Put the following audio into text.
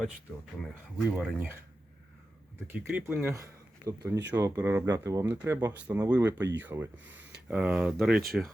Бачите, от вони виварені. Такі кріплення. Тобто нічого переробляти вам не треба. Встановили, поїхали. До речі,